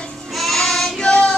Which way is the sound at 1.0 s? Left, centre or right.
Centre.